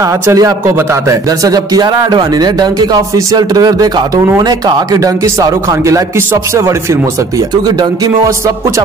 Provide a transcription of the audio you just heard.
चलिए आपको बताते हैं। दरअसल जब कियारा आडवाणी ने डंकी का ऑफिशियल ट्रेलर देखा तो उन्होंने कहा कि डंकी शाहरुख खान की लाइफ की सबसे बड़ी फिल्म हो सकती है, क्योंकि डंकी में वह सब कुछ।